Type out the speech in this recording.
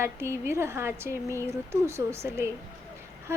विरहाचे मी ऋतू सोसले.